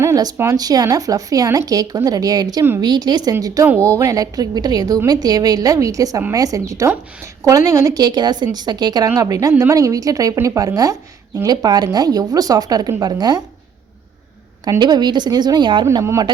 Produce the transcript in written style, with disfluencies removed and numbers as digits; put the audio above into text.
நல்லா ஸ்பான்ச்சியான ஃப்ளஃபியான கேக் வந்து ரெடி ஆகிடுச்சு. நம்ம வீட்லேயே செஞ்சுட்டோம். ஓவன், எலக்ட்ரிக் பீட்டர் எதுவுமே தேவையில்லை. வீட்லேயே செம்மையாக செஞ்சுட்டோம். குழந்தைங்க வந்து கேக் ஏதாவது செஞ்சு கேட்குறாங்க அப்படின்னா இந்த மாதிரி நீங்கள் வீட்டிலே ட்ரை பண்ணி பாருங்கள். நீங்களே பாருங்கள் எவ்வளோ சாஃப்டாக இருக்குன்னு பாருங்கள். கண்டிப்பாக வீட்டில் செஞ்சு சொன்னால் யாருமே நம்ப மாட்டாங்க.